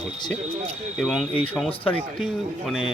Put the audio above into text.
হচ্ছে এবং এই সংস্থার একটি মানে।